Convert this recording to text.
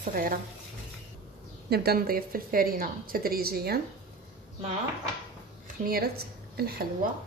صغيرة. نبدا نضيف في الفرينة تدريجيا مع خميره الحلوى.